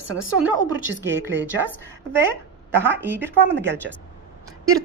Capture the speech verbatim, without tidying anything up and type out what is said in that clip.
Sonra öbür çizgiye ekleyeceğiz ve daha iyi bir kıvamına geleceğiz. Bir.